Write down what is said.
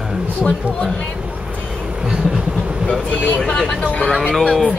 คุณพูดเล่นพูดจริง จริงปรมาณู ปรมาณู